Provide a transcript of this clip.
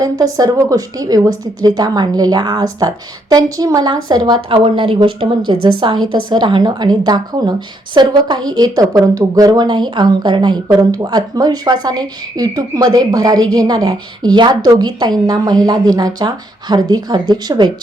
सर्व गोष्टी व्यवस्थितरित्या मांडलेल्या असतात. त्यांची मला सर्वात आवडणारी गोष्ट म्हणजे जसं आहे तसं राहणं आणि दाखवणं. सर्व काही येतं, परंतु गर्व नाही, अहंकार नाही, परंतु आत्मविश्वासाने यूट्यूबमध्ये भरारी घेणाऱ्या या दोघी ताईंना महिला दिनाच्या हार्दिक हार्दिक शुभेच्छा.